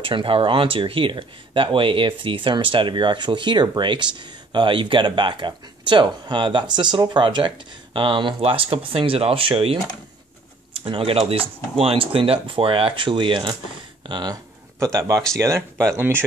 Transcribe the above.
Turn power onto your heater. That way, if the thermostat of your actual heater breaks, you've got a backup. So that's this little project. Last couple things that I'll show you, and I'll get all these lines cleaned up before I actually put that box together. But let me show